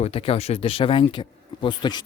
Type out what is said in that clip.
Таке ось щось дешевеньке по 104.